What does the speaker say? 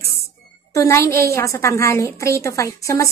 To 9 a.m. sa tanghali, 3 to 5. So, mas